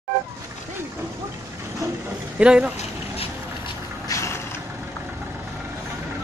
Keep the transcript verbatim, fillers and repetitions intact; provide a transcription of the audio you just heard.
ಇರೋ ಇರೋ.